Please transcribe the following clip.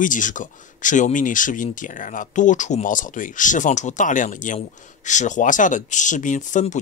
危急时刻，蚩尤命令士兵点燃了多处茅草堆，释放出大量的烟雾，使华夏的士兵分不。